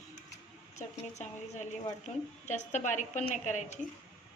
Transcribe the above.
चटणी चांगली झाली वाटून, जास्त बारीक पण नाही करायची.